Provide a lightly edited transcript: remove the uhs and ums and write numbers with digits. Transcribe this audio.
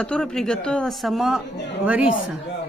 Который приготовила сама Лариса.